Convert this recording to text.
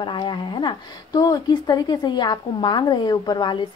आया है, है ना। तो किस तरीके से ये आपको मांग रहे हैं ऊपर वाले से।